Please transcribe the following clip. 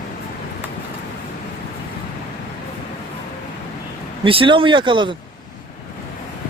Misina mı yakaladın?